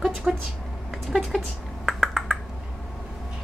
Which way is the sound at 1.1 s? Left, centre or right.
Centre.